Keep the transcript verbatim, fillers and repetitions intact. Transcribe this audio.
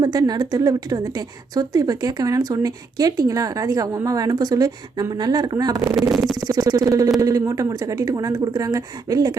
குடும்பத்தை நடுத்தெருவில் விட்டுட்டு வந்துட்டேன். சொத்து இப்போ கேட்க வேணாம்னு சொன்னேன், கேட்டிங்களா? ராதிகா உங்கள் அம்மாவை அனுப்ப சொல்லு, நம்ம நல்லா இருக்கணும்னா அப்படி மூட்டை முடிச்ச கட்டிட்டு கொண்டாந்து கொடுக்குறாங்க. வெளில.